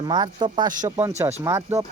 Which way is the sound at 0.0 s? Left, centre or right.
Centre.